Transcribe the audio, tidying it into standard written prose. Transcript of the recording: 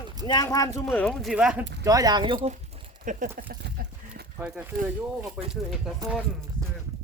ยางผ่านซุมื้อผมสิว่าจอยางอยู่ คอยก็ซื้ออยู่เขาไปซื้อเอกชนซื้อ